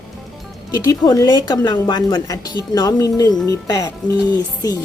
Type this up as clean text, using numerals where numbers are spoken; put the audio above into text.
อิทธิพลเลขกำลังวันวันอาทิตย์เนาะมี 1 มี 8 มี